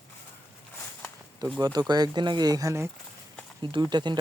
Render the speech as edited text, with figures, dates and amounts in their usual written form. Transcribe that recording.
তো গত কয়েকদিন আগে এখানে দুইটা তিনটা।